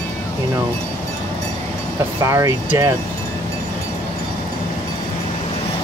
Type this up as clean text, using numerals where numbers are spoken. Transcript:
You know, a fiery death.